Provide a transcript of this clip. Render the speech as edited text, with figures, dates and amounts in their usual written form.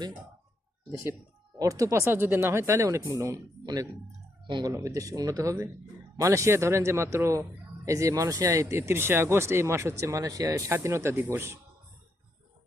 দেশে অর্থ পাচার যদি না হয় তাহলে অনেক মূল্য, অনেক মঙ্গল হবে, দেশ উন্নত হবে। মালয়েশিয়া ধরেন যে মাত্র এই যে মালয়েশিয়ায় 30শে আগস্ট এই মাস হচ্ছে মালয়েশিয়ায় স্বাধীনতা দিবস।